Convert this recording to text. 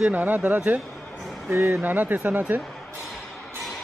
જે નાના ધરા છે એ નાના થેસરના છે.